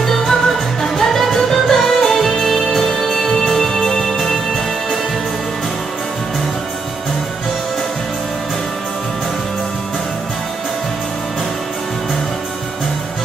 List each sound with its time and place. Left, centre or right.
0.0 s music: centre